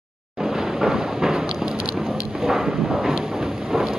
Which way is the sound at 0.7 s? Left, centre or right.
Centre.